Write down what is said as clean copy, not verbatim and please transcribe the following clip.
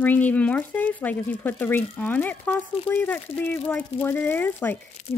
Ring even more safe? Like if you put the ring on it, possibly, that could be like what it is. Like, you